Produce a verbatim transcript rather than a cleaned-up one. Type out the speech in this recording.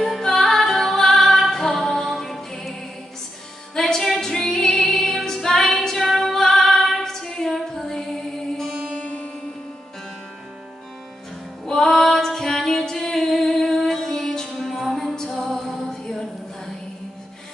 But work all your days. Let your dreams bind your work to your play. What can you do with each moment of your life?